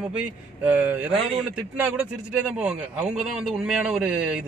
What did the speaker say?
நம்ம போய் ஏதாவது ஒண்ணு திட்டினா கூட சிரிச்சுட்டே தான் போவாங்க. அவங்க தான் வந்து உண்மையான ஒரு இது.